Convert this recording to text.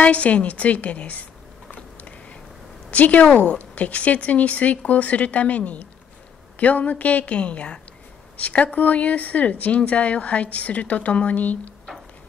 体制についてです。事業を適切に遂行するために、業務経験や資格を有する人材を配置するとともに、